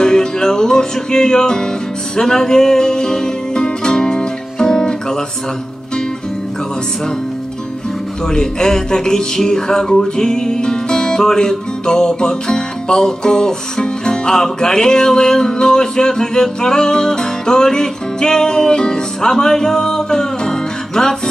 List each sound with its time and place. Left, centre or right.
0.0 s music: centre
8.3 s speech: centre